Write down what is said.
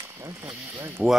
That sounds great.